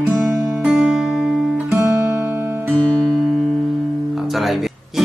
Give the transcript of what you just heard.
好，再来一遍。